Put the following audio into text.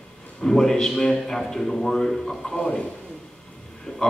What is meant after the word according.